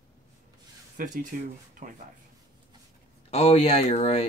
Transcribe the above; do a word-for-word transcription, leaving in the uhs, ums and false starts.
fifty-two twenty-five. Oh, yeah, you're right.